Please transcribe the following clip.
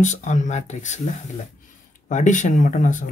On மேட்ரிக்ஸில் அதில் இப்போ அடிஷன் மட்டும் நான் சொல்கிறேன்.